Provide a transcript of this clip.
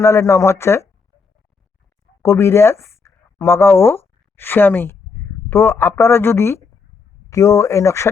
চ্যানেলের নাম হচ্ছে কবিরাজ মাগাও শ্যামী। তো আপনারা যদি কেউ এই নকশা।